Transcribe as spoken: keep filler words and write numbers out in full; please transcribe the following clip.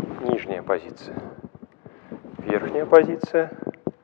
Нижняя позиция, верхняя позиция.